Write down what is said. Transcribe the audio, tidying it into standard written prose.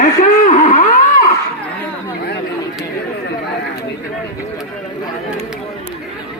ఆహా!